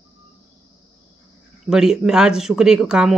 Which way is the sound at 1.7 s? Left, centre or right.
Centre.